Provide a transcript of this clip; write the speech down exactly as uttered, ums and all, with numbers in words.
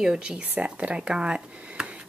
O G set that I got.